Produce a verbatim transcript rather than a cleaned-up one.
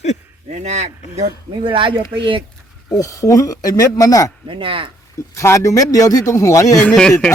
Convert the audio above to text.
นี่นะหยดมีเวลาหยดไปอีก โอ้โหไอเม็ดมันน่ะ นั่นน่ะ ขาดอยู่เม็ดเดียวที่ตรงหัวนี่เองไม่ติด